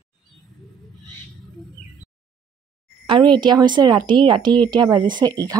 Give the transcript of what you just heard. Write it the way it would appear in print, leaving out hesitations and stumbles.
আৰু এতিয়া হৈছে ৰাতি, ৰাতি এতিয়া বাজিছে 11।